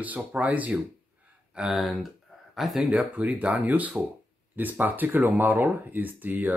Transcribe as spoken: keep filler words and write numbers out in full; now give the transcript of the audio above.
Surprise you. And I think they're pretty darn useful. This particular model is the uh,